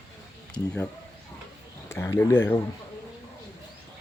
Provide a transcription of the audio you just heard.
นี่ครับ ทาเรื่อยๆครับผม